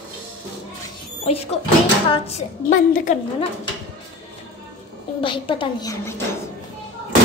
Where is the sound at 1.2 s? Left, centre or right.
Left.